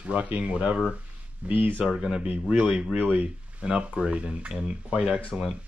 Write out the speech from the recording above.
Rucking, whatever, these are going to be really, really an upgrade and quite excellent.